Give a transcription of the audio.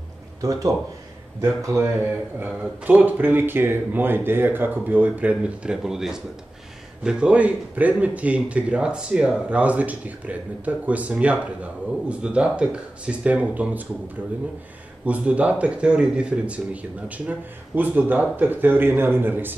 To je to. Dakle, to je otprilike moja ideja kako bi ovaj predmet trebalo da izgleda. Dakle, ovaj predmet je integracija različitih predmeta koje sam ja predavao, uz dodatak sistema automatskog upravljanja, uz dodatak teorije diferencijalnih jednačina, uz dodatak teorije nelinearnih.